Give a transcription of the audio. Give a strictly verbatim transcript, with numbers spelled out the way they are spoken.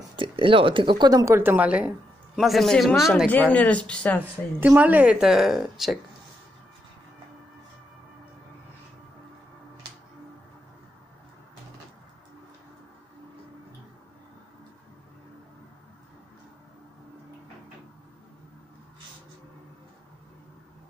לא, קודם כל תמלא. מה זה משנה כבר? Где мне расписаться? תמלא את הצ'ק.